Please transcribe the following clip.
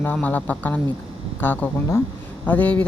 మళ్ళీ పక్కన మీకు కాకోకుండా అదే.